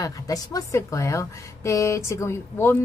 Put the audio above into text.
갖다 심었을 거예요. 근데 지금 원